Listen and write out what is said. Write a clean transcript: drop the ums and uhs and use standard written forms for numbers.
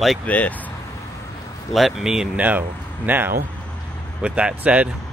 Like this, let me know. Now, with that said,